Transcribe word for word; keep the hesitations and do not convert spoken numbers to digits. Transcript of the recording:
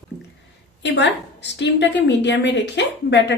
এবার স্টিমটাকে মিডিয়ামে রেখে ব্যাটার।